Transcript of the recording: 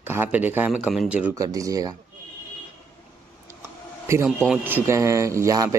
कहाँ पे देखा है हमें कमेंट जरूर कर दीजिएगा। फिर हम पहुँच चुके हैं यहाँ पे।